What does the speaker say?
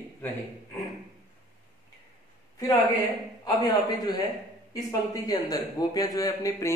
रहे। फिर आगे है, अब यहाँ पे जो है इस पंक्ति के अंदर गोपियां जो है अपने प्रेम।